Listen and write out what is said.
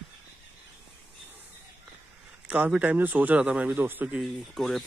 काफ़ी टाइम से सोच रहा था मैं भी दोस्तों की कोरिया।